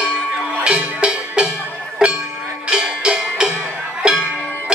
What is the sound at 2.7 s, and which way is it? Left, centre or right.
Music, centre.